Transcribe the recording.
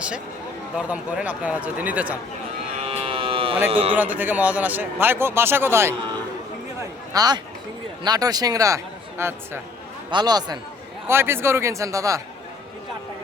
আসে, দরদাম করেন আপনারা যদি নিতে চান। অনেক দূর দূরান্ত থেকে মহাজন আসে। ভাই, বাসা কোথায়? হ্যাঁ, নাটোর সিংড়া। আচ্ছা, ভালো আছেন? কয় পিস গরু কিনছেন দাদা?